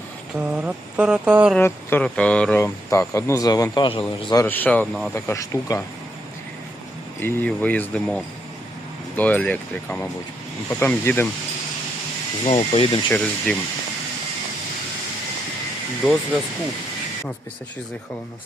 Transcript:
Тара-тара-тара-тара-тара. Так, одну завантажили, зараз ще одна така штука. І виїздимо до електрика, мабуть. І потім їдемо, знову поїдемо через дім. До зв'язку. У нас 56 заїхало на.